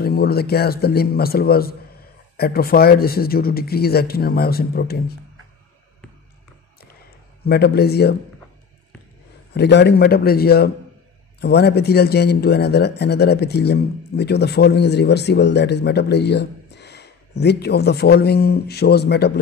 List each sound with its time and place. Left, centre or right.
0.0 s speech: left
7.4 s speech: left
9.5 s speech: left